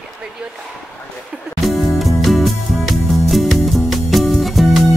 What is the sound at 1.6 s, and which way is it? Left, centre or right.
Music, centre.